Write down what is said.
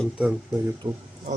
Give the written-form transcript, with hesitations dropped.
Контент на YouTube.